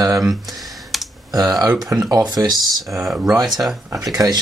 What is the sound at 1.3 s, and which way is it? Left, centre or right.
Speech, right.